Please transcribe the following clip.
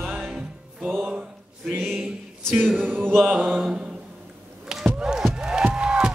5, 4, 3, 2, 1.